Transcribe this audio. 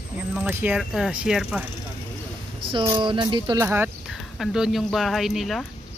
Yan mga Sherpa. So, nandito lahat. Andun yung bahay nila.